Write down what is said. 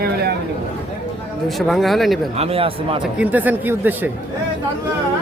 200 ভাঙ্গা হলে নেবেন। আমি আছি। আচ্ছা, কিনতেছেন কি উদ্দেশ্যে?